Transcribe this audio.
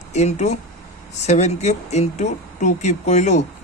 Into 7 cube into 2 cube কৰিলোঁ।